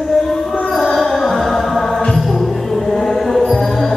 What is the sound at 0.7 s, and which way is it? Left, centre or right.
Music, centre.